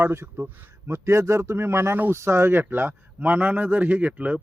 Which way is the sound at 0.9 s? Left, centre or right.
Right.